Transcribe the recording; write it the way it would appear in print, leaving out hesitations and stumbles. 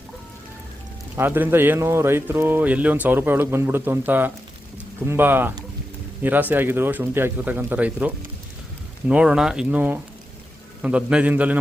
ಆದ್ದರಿಂದ ಏನು ರೈತರು ಎಲ್ಲಿ 1,000 ರೂಪಾಯಿ ಒಳಗೆ ಬಂದ್ಬಿಡುತ್ತು ಅಂತ ತುಂಬ ನಿರಾಸೆ ಆಗಿದ್ದರು ಶುಂಠಿ ಹಾಕಿರ್ತಕ್ಕಂಥ ರೈತರು. ನೋಡೋಣ, ಇನ್ನೂ ಒಂದು 15 ದಿನದಲ್ಲಿ.